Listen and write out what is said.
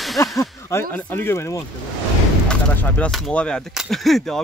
Hani gömelim oğlum. Arkadaşlar biraz mola verdik. Devam.